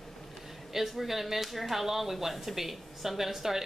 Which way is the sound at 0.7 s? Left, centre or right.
Centre.